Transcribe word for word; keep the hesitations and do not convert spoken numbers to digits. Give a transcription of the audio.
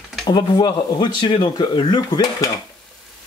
On va pouvoir retirer donc le couvercle.